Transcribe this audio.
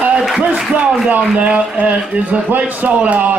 Chris Brown down there is a great soul hour.